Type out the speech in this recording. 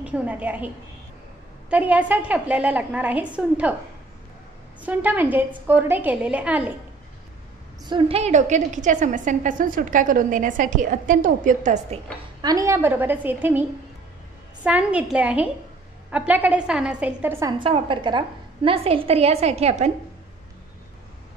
घेऊन आले आहे. तर यासाठी आपल्याला लागणार आहे सुंठ. सुंठ म्हणजेच कोरडे केलेले आले. सुंठ ही डोकेदुखीच्या समस्यांपासून सुटका करून देण्यासाठी अत्यंत उपयुक्त असते. आणि याबरोबरच येथे मी सान घेतले आहे. आपल्याकडे सान असेल तर सानचा वापर करा, नसेल तर यासाठी आपण